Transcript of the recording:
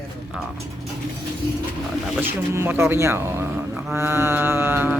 Oh. Oh, tapos yung motor niya, oh, naka